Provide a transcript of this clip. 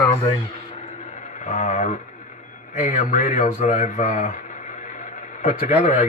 Sounding AM radios that I've put together, I